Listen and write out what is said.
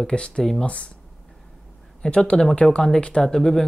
けしています。ちょっとでも共感できた部分。